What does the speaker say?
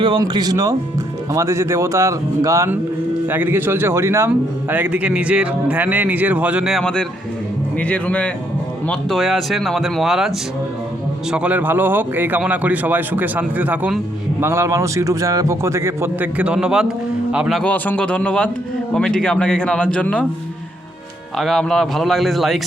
এবং কৃষ্ণ আমাদের যে দেবতার গান, একদিকে চলছে হরিনাম আর একদিকে নিজের ধ্যানে নিজের ভজনে আমাদের নিজের রুমে মত্ত হয়ে আছেন আমাদের মহারাজ। সকলের ভালো হোক এই কামনা করি, সবাই সুখে শান্তিতে থাকুন। বাংলার মানুষ ইউটিউব চ্যানেলের পক্ষ থেকে প্রত্যেককে ধন্যবাদ, আপনাকেও অসংখ্য ধন্যবাদ কমিটিকে আপনাকে এখানে আনার জন্য। আপনারা ভালো লাগলে লাইক।